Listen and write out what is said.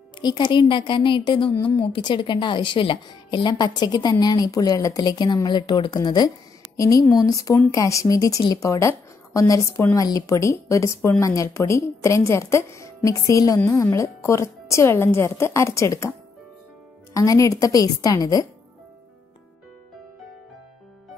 ഈ കറി ഉണ്ടാക്കാനായിട്ട് ഇതൊന്നും മൂപ്പിച്ചെടുക്കേണ്ട ആവശ്യമില്ല. എല്ലാം പച്ചയ്ക്ക് തന്നെയാണ് ഈ പുളിവെള്ളത്തിലേക്ക് നമ്മൾ ഇട്ട് കൊടുക്കുന്നത്. ഇനി 3 spoon Kashmiri chilli powder, 1.5 spoon മല്ലിപ്പൊടി, 1 സ്പൂൺ മഞ്ഞൾപ്പൊടി ഇത്രയും ചേർത്ത് മിക്സിയിലൊന്ന് നമ്മൾ കുറച്ച് വെള്ളം ചേർത്ത് അരച്ചെടുക്കാം. അങ്ങനെ എടുത്ത പേസ്റ്റാണിത്.